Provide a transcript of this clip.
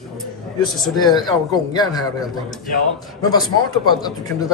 Just det, så det är, ja, gångjärn här då helt enkelt. Ja. Men vad smart att du kunde.